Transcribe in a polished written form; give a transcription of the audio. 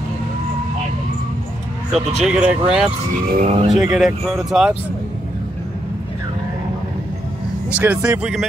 Got the Gigadeck ramps, Gigadeck prototypes. Just gonna see if we can make